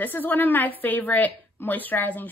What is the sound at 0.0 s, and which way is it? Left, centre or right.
Speech, left.